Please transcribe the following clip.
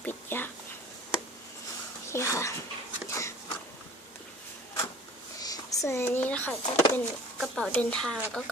ปิดยาก นี่ค่ะ ส่วนอันนี้นะคะจะเป็นกระเป๋าเดินทางแล้วก็